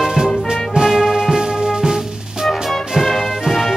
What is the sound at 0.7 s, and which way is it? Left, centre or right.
Music, centre.